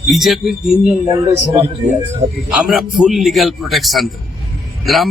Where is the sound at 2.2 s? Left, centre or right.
Right.